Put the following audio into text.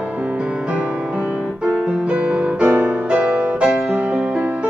(no speech)